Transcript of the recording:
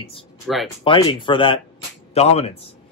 Right. Fighting for that dominance.